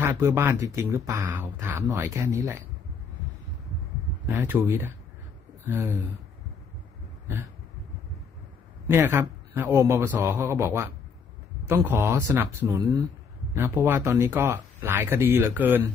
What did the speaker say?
าติเพื่อบ้านจริง ๆ หรือเปล่า ถามหน่อยแค่นี้แหละ นะชูวิทย์ นะ เนี่ยครับนะโอมบสเขาก็บอกว่า ต้องขอสนับสนุนนะเพราะว่าตอนนี้ก็หลายคดีเหลือเกิน